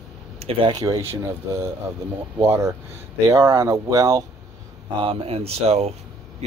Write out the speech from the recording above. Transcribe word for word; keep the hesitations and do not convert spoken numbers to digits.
evacuation of the of the water. They are on a well, um, and so you